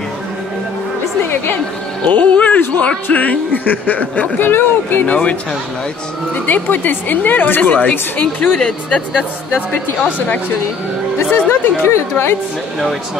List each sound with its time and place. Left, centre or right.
2.0 s speech: left
5.0 s speech: left
6.3 s speech: left
8.5 s speech: centre
11.1 s speech: left